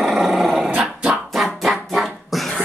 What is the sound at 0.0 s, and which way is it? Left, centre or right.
Dog, centre.